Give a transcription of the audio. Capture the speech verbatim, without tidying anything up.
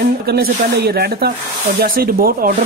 करने से पहले ये रेड था और जैसे ही रोबोट ऑर्डर।